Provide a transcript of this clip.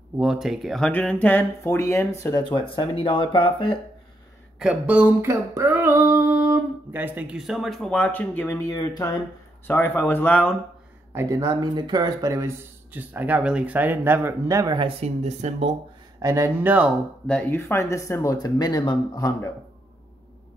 We'll take it. 110, 40 in, so that's what, $70 profit? Kaboom, kaboom! Guys, thank you so much for watching, giving me your time. Sorry if I was loud. I did not mean to curse, but it was just, I got really excited. Never, never has seen this symbol. And I know that you find this symbol, it's a minimum hundo.